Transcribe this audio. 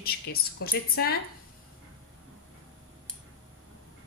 Skořice.